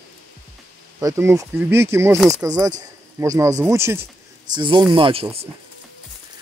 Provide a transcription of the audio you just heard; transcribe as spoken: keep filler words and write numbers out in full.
Поэтому в Квебеке, можно сказать, можно озвучить, сезон начался.